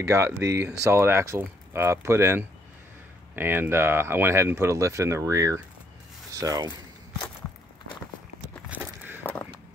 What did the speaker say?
Got the solid axle put in, and I went ahead and put a lift in the rear. So.